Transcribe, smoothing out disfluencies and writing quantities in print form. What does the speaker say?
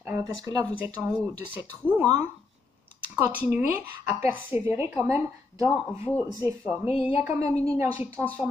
parce que là, vous êtes en haut de cette roue, hein. Continuez à persévérer quand même dans vos efforts. Mais il y a quand même une énergie de transformation.